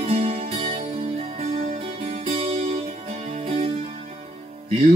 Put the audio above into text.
You